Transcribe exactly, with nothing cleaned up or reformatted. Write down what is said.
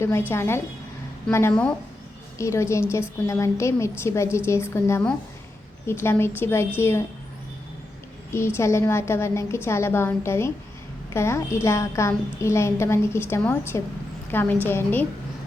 To my channel. మనము ఈరోజు ఏం చేసుకుందామంటే మిర్చి బజ్జీ చేసుకుందాము. ఇట్లా మిర్చి బజ్జీ ఈ చల్లని వాతావరణానికి చాలా బాగుంటుంది కదా. ఇలా కామ్ ఇలా ఎంతమందికి ఇష్టమో చెప్ కామెంట్ చేయండి.